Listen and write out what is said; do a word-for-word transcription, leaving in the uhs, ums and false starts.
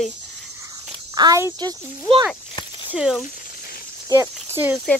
I just want to get to fifty.